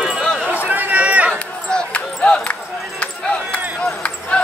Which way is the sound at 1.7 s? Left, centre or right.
Centre.